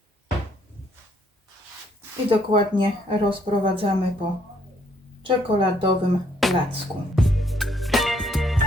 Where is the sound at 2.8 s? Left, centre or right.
Right.